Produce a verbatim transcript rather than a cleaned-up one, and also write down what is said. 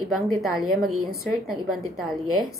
Ibang detalye, mag-i-insert ng ibang detalye.